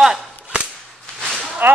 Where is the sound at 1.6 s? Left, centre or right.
Right.